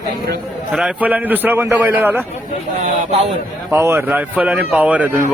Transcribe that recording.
Rifle आणि दुसरा कोणता बैल आहे दादा? Power. Power. Rifle आणि पॉवर आहे तुम्ही.